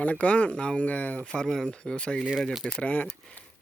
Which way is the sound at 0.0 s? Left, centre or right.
Left.